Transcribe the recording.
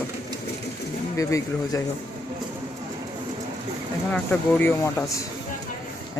বিগ্রহ, যাই হোক। এখানে একটা গৌড়ীয় মঠ আছে।